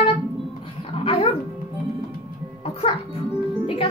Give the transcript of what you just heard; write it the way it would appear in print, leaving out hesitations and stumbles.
I heard. Oh crap! They got.